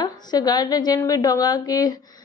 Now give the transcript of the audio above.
ସେ ଗାଡ଼ିରେ ଯେନ୍ ବି ଡଙ୍ଗା କି।